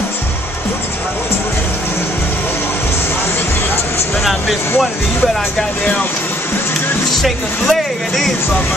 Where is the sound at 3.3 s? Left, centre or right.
Left.